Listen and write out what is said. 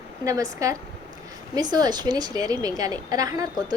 नमस्कार, मी सो अश्विनी श्रीहरी मेंगाणे, राहणार कोतुल.